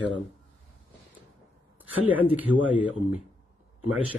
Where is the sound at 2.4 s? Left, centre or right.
Centre.